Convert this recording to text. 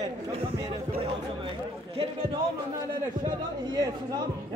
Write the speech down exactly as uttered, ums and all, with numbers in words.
Så ta med det, så blir han som vekk. I Jesu navn.